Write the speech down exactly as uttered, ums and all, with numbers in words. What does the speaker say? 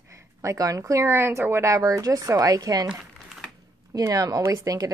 like on clearance or whatever, just so I can, you know, I'm always thinking